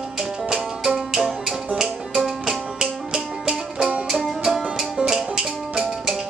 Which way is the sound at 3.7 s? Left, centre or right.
Right.